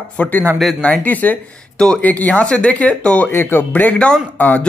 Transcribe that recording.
1490 से। तो एक यहां से देखे तो एक ब्रेकडाउन।